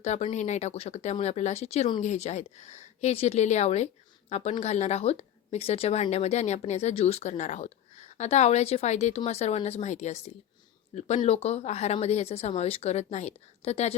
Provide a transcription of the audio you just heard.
तर आपण हे नाही टाकू शकत, त्यामुळे आपल्याला असे चिरून घ्यायचे आहेत. हे चिरलेले आवळे आपण घालणार आहोत मिक्सरच्या भांड्यामध्ये आणि आपण याचा ज्यूस करणार आहोत. आता आवळ्याचे फायदे तुम्हा सर्वांनाच माहिती असतील, पण लोक आहारामध्ये ह्याचा समावेश करत नाहीत. तर त्याच्या